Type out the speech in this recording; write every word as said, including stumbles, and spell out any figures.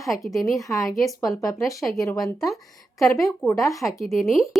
ಹಾಕಿದ್ದೀನಿ. ಹಾಗೆ ಸ್ವಲ್ಪ ಫ್ರೆಶ್ ಆಗಿರುವಂಥ ಕರಿಬೇವು ಕೂಡ ಹಾಕಿದ್ದೀನಿ.